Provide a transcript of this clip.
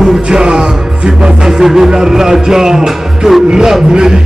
Lucha, sin pasarse de la raya, que rap.